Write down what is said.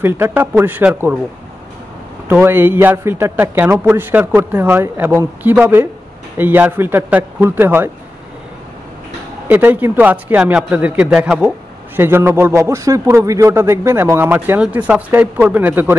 ফিল্টারটা পরিষ্কার করব। তো এই এয়ার ফিল্টারটা কেন পরিষ্কার করতে হয় এবং কিভাবে এই এয়ার ফিল্টারটা খুলতে হয়, এটাই কিন্তু আজকে আমি আপনাদেরকে দেখাবো। সেই জন্য বলবো অবশ্যই পুরো ভিডিওটা দেখবেন এবং আমার চ্যানেলটি সাবস্ক্রাইব করবেন, এতে করে।